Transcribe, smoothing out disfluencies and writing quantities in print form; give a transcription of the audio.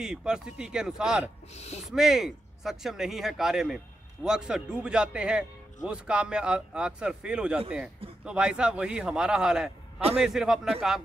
परिस्थिति के अनुसार उसमें सक्षम नहीं है कार्य में, वो अक्सर डूब जाते हैं, वो उस काम में अक्सर फेल हो जाते हैं। तो भाई साहब वही हमारा हाल है, हमें सिर्फ अपना काम।